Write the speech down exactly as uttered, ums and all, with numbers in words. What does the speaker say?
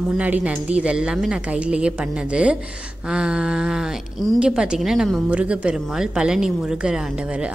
முன்னாடி நந்தி, இதெல்லாமே நான் கையிலேயே பண்ணது. இங்கே பார்த்தீங்கன்னா நம்ம முருகப்பெருமாள், பழனி முருகர் ஆண்டவர்.